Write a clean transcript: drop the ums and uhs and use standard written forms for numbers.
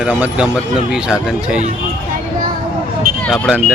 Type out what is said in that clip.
રમત ગમતનું બી સાધન છે એ. તો આપણે અંદર.